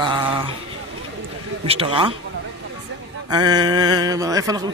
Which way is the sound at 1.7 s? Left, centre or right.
Centre.